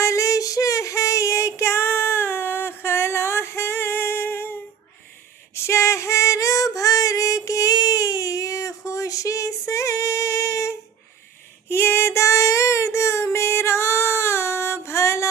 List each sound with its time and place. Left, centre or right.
0.0 s child singing: left
5.5 s female singing: left
11.7 s child singing: left